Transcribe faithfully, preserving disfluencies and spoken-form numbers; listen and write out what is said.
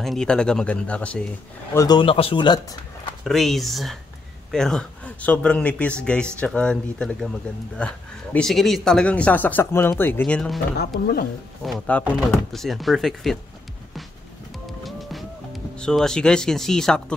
Hindi talaga maganda kasi although nakasulat Raze, pero sobrang nipis, guys, tsaka hindi talaga maganda. Basically, talagang isasaksak mo lang to eh. Ganyan lang. Tapon mo lang. Oh, tapon mo lang. Tapos yan, perfect fit. So as you guys can see, sakto.